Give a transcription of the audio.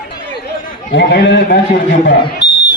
உன் கையில மேட்ச் இருக்கு இப்ப.